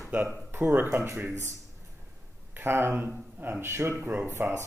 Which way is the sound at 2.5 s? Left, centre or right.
Right.